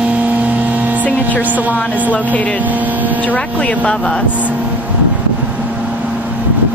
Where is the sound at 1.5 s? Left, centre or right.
Right.